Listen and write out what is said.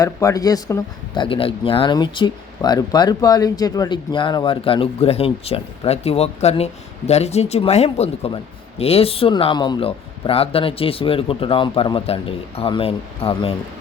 ఏర్పాటు చేసుకున్నాం. తగిన జ్ఞానం ఇచ్చి వారు పరిపాలించేటువంటి జ్ఞానం వారికి అనుగ్రహించండి. ప్రతి ఒక్కరిని దర్శించి మహిమ పొందుకోమని యేసు నామంలో ప్రార్థన చేసి వేడుకుంటున్నాం పరమ తండ్రి. Amen, amen.